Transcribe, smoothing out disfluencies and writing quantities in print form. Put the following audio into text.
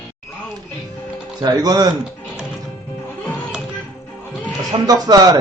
자, 이거는 삼덕사.